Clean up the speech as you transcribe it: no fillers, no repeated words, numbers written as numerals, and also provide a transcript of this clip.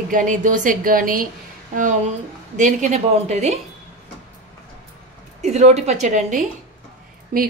కానీ దోశకి కానీ దేనికైనా బాగుంటుంది. ఇది రోటి పచ్చడి అండి. మీ.